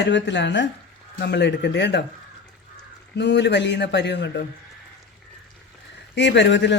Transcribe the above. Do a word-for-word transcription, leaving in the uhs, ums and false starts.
പരുവത്തിലാണ് നമ്മൾ എടുക്കേണ്ടത് കേട്ടോ. നൂല് വലിയുന്ന പരുവം കണ്ടോ? ഈ പരുവത്തിൽ.